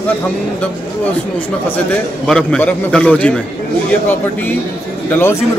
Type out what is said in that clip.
हम जब उसमें फंसे थे बर्फ में, डलहौजी में, ये प्रॉपर्टी डलहौजी में।